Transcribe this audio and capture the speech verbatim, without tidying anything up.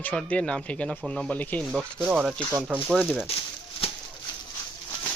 দিয়ে নাম, ঠিকানা, ফোন নম্বর লিখে ইনবক্স করে অর্ডারটি কনফার্ম করে দিবেন।